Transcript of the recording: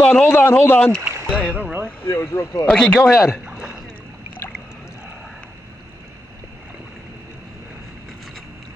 On, hold on, hold on. Did I hit him, really? Yeah, it was real close. Okay, go ahead.